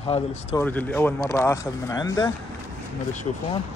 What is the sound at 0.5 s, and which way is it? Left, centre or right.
Speech, centre.